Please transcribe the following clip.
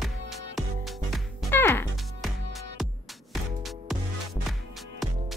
A.